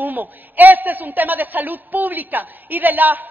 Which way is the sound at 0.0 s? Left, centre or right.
Right.